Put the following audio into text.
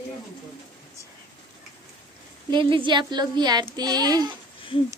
ले लीजिए आप लोग भी आरती।